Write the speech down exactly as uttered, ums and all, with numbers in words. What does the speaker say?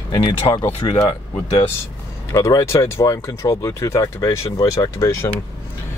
And you toggle through that with this. Uh, the right side's volume control, Bluetooth activation, voice activation.